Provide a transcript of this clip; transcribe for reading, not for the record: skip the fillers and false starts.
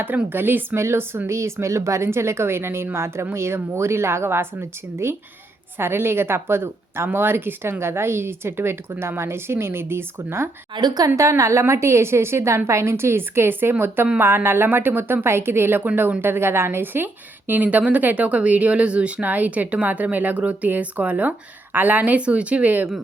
మాత్రం గలీ స్మెల్ వస్తుంది. ఈ స్మెల్ భరించలేకపోయినా నేను మాత్రము, ఏదో మోరిలాగా వాసన వచ్చింది. సరేలే ఇక తప్పదు, అమ్మవారికి ఇష్టం కదా, ఈ చెట్టు పెట్టుకుందాం అనేసి నేను ఇది తీసుకున్నా. అడుకంతా నల్లమట్టి వేసేసి దానిపైనుంచి ఇసుకేస్తే మొత్తం ఆ నల్లమట్టి మొత్తం పైకి తేలకుండా ఉంటుంది కదా అనేసి నేను ఇంతకుముందుకైతే ఒక వీడియోలో చూసిన ఈ చెట్టు మాత్రం ఎలా గ్రోత్ చేసుకోవాలో అలానే సూచి.